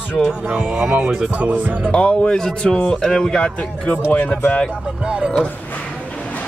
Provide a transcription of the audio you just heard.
You know, I'm always a tool. You know? Always a tool. And then we got the good boy in the back.